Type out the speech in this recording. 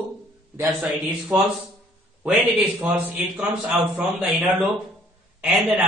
That's why it is false. When it is false, it comes out from the inner loop, and then.